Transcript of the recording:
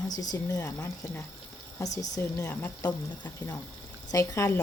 เฮาสิซื้อเนื้อมาซั่นนะ เฮาสิซื้อเนื้อมาต้มนะคะพี่น้อง ใส่ข่า